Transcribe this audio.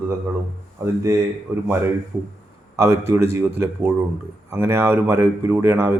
ങ്ങളും അതിൻ്റെ ഒരു മരവിപ്പും ആ വ്യക്തിയുടെ ജീവിതത്തിലെപ്പോഴുമുണ്ട്. അങ്ങനെ ആ ഒരു മരവിപ്പിലൂടെയാണ് ആ.